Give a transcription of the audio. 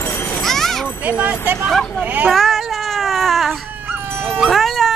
C'est bon, c'est bon. Voilà. Voilà.